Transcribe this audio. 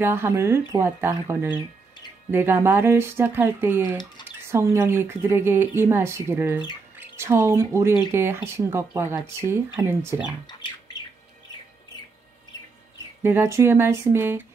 함을 보았다 하거늘 내가 말을 시작할 때에 성령이 그들에게 임하시기를 처음 우리에게 하신 것과 같이 하는지라. 내가 주의 말씀에